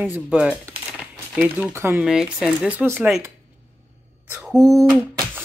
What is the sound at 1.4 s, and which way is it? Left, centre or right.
Speech, right.